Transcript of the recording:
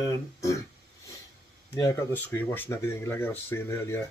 Yeah, I got the screen washed and everything, like I was saying earlier.